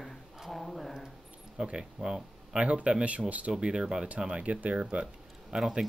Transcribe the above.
Okay, well, I hope that mission will still be there by the time I get there, but I don't think